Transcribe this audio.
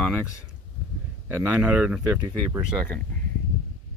Onyx at 950 feet per second.